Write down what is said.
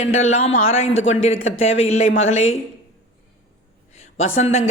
என்றெல்லாம் ஆராய்ந்து கொண்டிருக்க தேவையில்லை மகளே. வசந்தங்கள்.